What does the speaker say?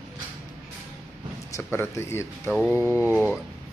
Seperti itu.